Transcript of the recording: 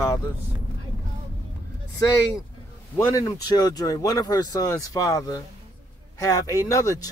Fathers. Say one of them children, one of her son's father, have another.